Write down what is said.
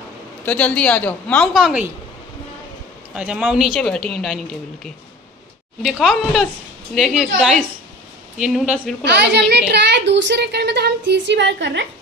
तो जल्दी आ जाओ। माऊ कहाँ गई? अच्छा माऊ नीचे बैठी है डाइनिंग टेबल के। दिखाओ नूडल्स। देखिए गाइस ये नूडल्स बिल्कुल आज हमने ट्राई दूसरे कर में, तो हम तीसरी बार कर रहे हैं।